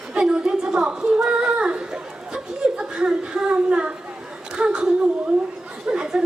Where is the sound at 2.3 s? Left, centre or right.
Centre.